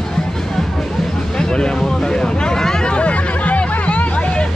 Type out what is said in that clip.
Huele a mota de amante.